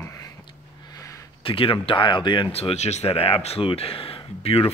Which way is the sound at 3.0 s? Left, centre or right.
Left.